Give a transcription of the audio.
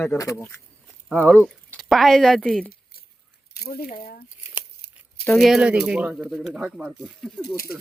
नाही करता पण. हा, हळू. पाय जातील. तो गेलो तिकडे. पोरांकडे तिकडे धाक मारतो.